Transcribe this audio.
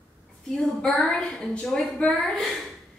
Feel the burn, enjoy the burn.